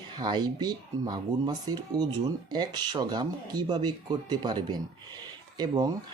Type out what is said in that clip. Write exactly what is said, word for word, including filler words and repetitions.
Hybrid মাগুর মাছের ওজন একশো গ্রাম কিভাবে করতে পারবেন এবং।